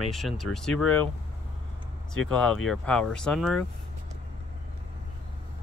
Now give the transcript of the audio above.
Through Subaru. This vehicle will have your power sunroof.